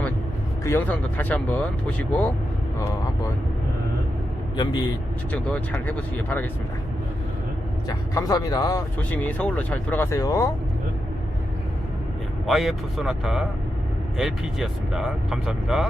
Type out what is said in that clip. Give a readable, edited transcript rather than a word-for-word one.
그 영상도 다시 한번 보시고 한번 연비 측정도 잘 해보시기 바라겠습니다. 자, 감사합니다. 조심히 서울로 잘 돌아가세요. 예, YF 소나타 LPG였습니다. 감사합니다.